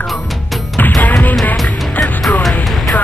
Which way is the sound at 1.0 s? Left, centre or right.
Left.